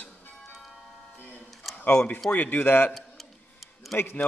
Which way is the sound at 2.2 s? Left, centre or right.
Left.